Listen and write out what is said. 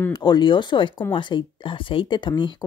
oleoso, es como aceite, aceite también es como.